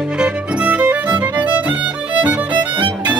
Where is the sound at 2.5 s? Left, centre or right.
Right.